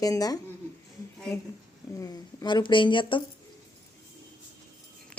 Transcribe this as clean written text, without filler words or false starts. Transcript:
అయిపోయిందా? మరి ఇప్పుడు ఏం చేస్తావు?